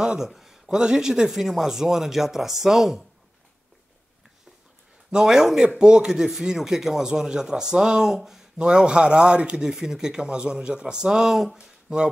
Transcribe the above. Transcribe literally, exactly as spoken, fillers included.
Quando a gente define uma zona de atração, não é o Nepo que define o que é uma zona de atração, não é o Harari que define o que é uma zona de atração, não é o